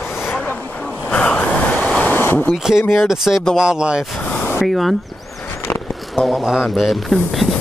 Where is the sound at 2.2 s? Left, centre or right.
Left.